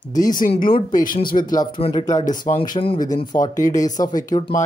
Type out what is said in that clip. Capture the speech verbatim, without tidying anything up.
These include patients with left ventricular dysfunction within forty days of acute